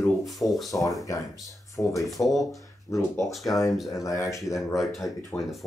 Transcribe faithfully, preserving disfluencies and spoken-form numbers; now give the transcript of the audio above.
Little four-sided games, four v four, little box games, and they actually then rotate between the four.